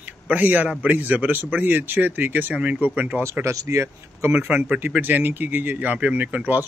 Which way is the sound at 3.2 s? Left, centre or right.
Right.